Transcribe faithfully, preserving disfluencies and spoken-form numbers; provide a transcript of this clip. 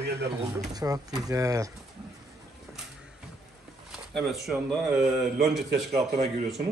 Yerler oldu. Çok güzel. Evet, şu anda e, Lonca Teşkilatı'na giriyorsunuz.